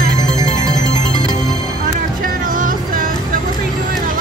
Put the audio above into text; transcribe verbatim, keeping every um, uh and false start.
On our channel also, so we'll be doing a